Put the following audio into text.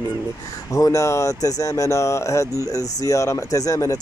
هنا تزامن هذه الزيارة، تزامنت.